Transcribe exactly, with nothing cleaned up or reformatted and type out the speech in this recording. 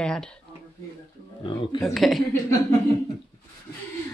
Dad. Okay. Okay.